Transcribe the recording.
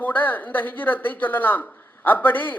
கூட இந்த ஹிஜ்ரத்தை சொல்லலாம். அப்படி.